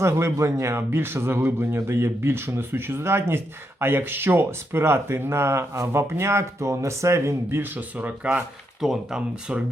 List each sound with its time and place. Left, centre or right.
0.0 s a man's voice: right
7.6 s speech: right
8.8 s speech: centre